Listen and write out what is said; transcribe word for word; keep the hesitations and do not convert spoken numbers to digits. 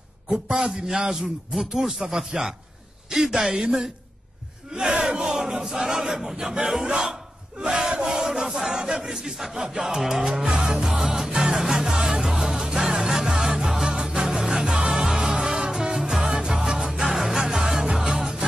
Κοπάδι μοιάζουν, βουτούν στα βαθιά. Ίντα είναι. Λεμόνο ψαρά, λεμόνια με ουρά. Λεμόνο ψαρά δεν βρίσκεις τα κλαδιά.